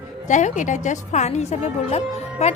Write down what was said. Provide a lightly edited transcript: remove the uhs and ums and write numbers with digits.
যাই হোক, এটা জাস্ট ফান হিসাবে বললাম, বাট।